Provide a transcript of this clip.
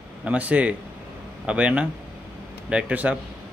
నమస్తే అభయన్న, డైరెక్టర్ సాబ్.